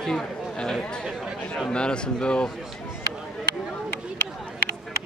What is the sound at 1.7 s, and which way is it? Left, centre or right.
Speech, left.